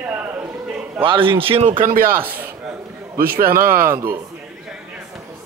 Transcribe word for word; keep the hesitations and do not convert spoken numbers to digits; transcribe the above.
O argentino Cambiasso. Luiz Fernando.